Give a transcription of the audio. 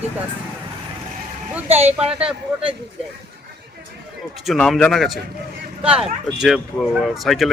দিতে আসছিল। দুধ দেয়, এই পাড়াটা পুরোটাই দুধ দেয়। কিছু নাম জানা গেছে? কার? যে সাইকেলে।